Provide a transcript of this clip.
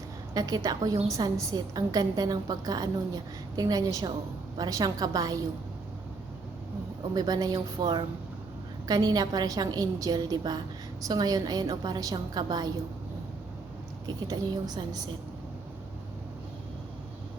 Nakita ko yung sunset. Ang ganda ng pagkaano niya. Tingnan niyo siya, oh. Para siyang kabayo. Umiba na yung form. Kanina para siyang angel, di ba? So ngayon, ayan, oh, para siyang kabayo. Kikita niyo yung sunset.